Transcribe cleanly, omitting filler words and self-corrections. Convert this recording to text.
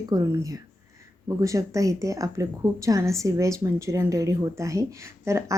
करून घ्या. बघू शकता, इथे आपले खूप छान असे veg Manchurian ready होत आहे. तर.